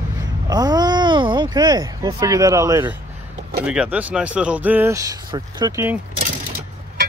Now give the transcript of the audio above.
Oh, okay. We'll figure that out later. We got this nice little dish for cooking.